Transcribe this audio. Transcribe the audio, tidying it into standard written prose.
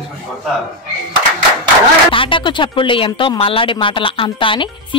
తాటాకు చప్పుళ్లు ఎంతో మల్లాడి మాటల అంతా అని.